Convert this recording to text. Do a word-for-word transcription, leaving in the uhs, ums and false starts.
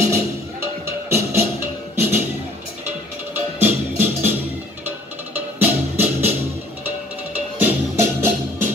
(no speech)